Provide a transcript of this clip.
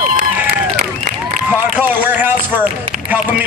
Odd Collar Warehouse for helping me.